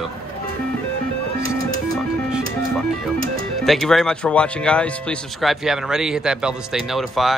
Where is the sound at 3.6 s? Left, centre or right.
Centre.